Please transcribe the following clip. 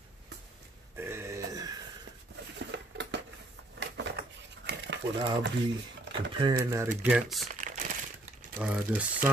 And what I'll be comparing that against this